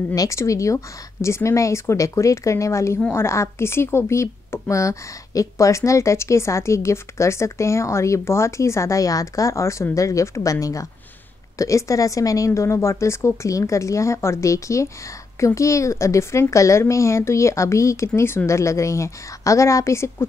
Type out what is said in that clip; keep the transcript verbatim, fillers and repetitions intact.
Next video जिसमें मैं इसको डेकोरेट करने वाली हूँ और आप किसी को भी एक पर्सनल टच के साथ ये गिफ्ट कर सकते हैं और ये बहुत ही ज़्यादा यादगार और सुंदर गिफ्ट बनेगा। तो इस तरह से मैंने इन दोनों बॉटल्स को क्लीन कर लिया है और देखिए क्योंकि ये डिफरेंट कलर में हैं तो ये अभी कितनी सुंदर लग रही हैं। अगर आप इसे कुछ